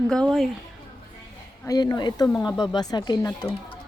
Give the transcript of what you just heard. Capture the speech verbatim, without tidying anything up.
Gaway. Ayan o, ito mga babasagin na to.